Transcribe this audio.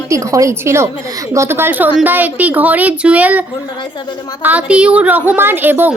একটি ঘরেই ছিল। গতকাল সন্ধ্যায় একটি ঘরে জুয়েল, আতিউর রহমান এবং